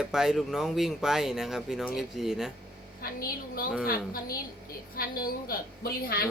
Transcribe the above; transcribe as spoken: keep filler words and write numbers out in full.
ไปลูกน้องวิ่งไปนะครับ พี่น้อง FC นะ คันนี้ลูกน้องขับ อืม คันนี้อีกคันนึงก็บริหาร